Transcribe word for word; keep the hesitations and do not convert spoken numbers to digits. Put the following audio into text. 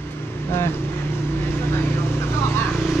Đây.